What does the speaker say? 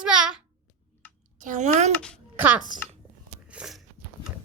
Tamam. Kas.